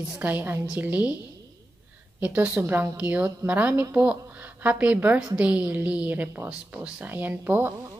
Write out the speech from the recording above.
Kay Angeli. Ito sobrang cute. Marami po. Happy birthday, Lee Reposposa. Ayan po.